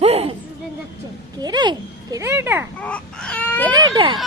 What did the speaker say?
কে রে, কে রে এটা, কে রে এটা?